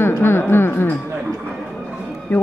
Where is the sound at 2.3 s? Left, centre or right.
Left.